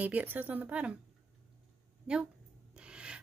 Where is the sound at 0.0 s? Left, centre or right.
Right.